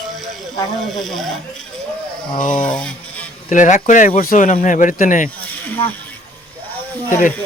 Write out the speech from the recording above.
ও, তাহলে রাগ করে আই পড়ছো আপনি বাড়িতে নেই? না। তাহলে?